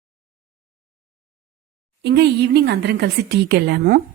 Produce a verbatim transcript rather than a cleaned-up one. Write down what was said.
ఇంకా ఈవినింగ్ అందరం కలిసి టీకి వెళ్ళాము.